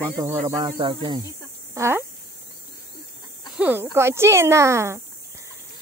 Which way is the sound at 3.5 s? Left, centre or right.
Centre.